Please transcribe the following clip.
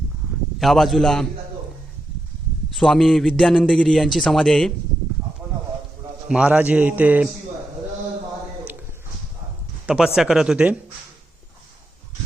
या बाजूला स्वामी विद्यानंदगिरी यांची समाधी आहे. महाराज हे इथे तपस्या करत होते.